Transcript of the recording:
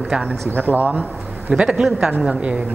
การทางสิ่งแวดล้อม หรือแม้แต่เรื่องการเมืองเอง